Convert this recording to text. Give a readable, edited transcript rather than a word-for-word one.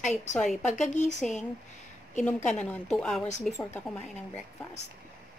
Ay, sorry, pagkagising, inom ka na nun 2 hours before ka kumain ng breakfast.